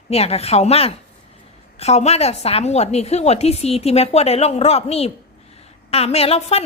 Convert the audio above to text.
เนี่ยก็เข้ามา เข้ามาแล้วสามงวด นี่คืองวดที่สี่ที่แม่ครัวได้ลงรอบนี้ แม่เราฟัน